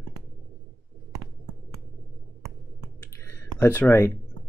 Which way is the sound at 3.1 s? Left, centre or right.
Left.